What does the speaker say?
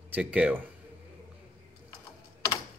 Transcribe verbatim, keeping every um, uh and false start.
Chequeo.